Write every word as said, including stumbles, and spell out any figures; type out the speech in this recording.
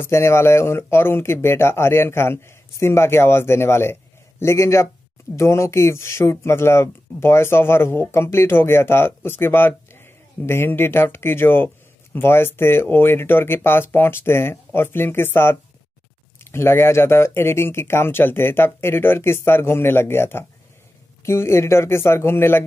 देने वाला है और उनकी बेटा आर्यन खान सिम्बा की आवाज़ देने वाले हैं। लेकिन जब दोनों की शूट मतलब वॉइस ओवर हो कंप्लीट हो गया था, उसके बाद हिंदी डब्ड की जो वॉइस थे वो एडिटर के पास पहुंचते हैं और फिल्म के साथ लगाया जाता है, एडिटिंग की काम चलते हैं। तब एडिटर की सर घूमने लग गया था। क्यों एडिटर के सर घूमने लग?